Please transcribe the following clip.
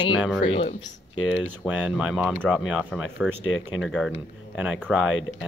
Memory Froot Loops. Is when my mom dropped me off for my first day of kindergarten, and I cried.